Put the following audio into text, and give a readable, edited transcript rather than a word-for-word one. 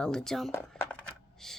Alacağım.